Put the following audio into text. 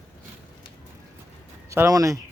সারামণি।